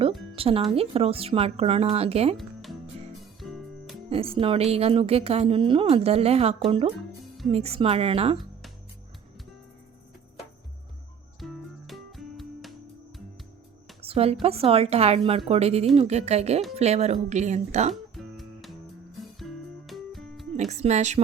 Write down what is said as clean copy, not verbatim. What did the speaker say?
ಚೆನ್ನಾಗಿ ರೋಸ್ಟ್ ಮಾಡ್ಕೊಳ್ಳೋಣ ಹಾಗೆ. ಎಸ್ ನೋಡಿ, ಈಗ ನುಗ್ಗೆಕಾಯಿನೂ ಅದರಲ್ಲೇ ಹಾಕ್ಕೊಂಡು ಮಿಕ್ಸ್ ಮಾಡೋಣ. ಸ್ವಲ್ಪ ಸಾಲ್ಟ್ ಆ್ಯಡ್ ಮಾಡ್ಕೊಂಡಿದ್ದೀನಿ ನುಗ್ಗೆಕಾಯಿಗೆ ಫ್ಲೇವರ್ ಹೋಗಲಿ ಅಂತ. Next smash.